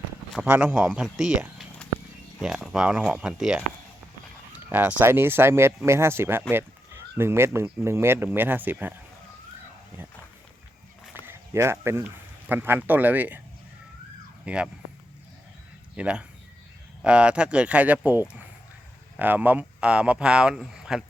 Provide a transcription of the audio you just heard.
มะพร้าวน้ำหอมพันเตี้ย เนี่ยมะพร้าวน้ำหอมพันเตี้ย ไซส์นี้ไซส์เมตร เมตร 50ฮะเมตร1 เมตร1 เมตร1 เมตร 50ฮะ เนี่ย เยอะเป็นพันๆต้นเลยพี่ นี่ครับ นี่นะ ถ้าเกิดใครจะปลูก มะพร้าวพัน